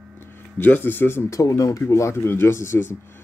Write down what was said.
Justice system, total number of people locked up in the justice system.